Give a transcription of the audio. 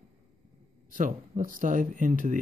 So let's dive into the